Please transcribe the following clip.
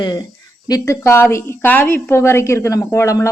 With காவி. காவி இப்போ வரைக்கும் இருக்குது. நம்ம கோலமெல்லாம்.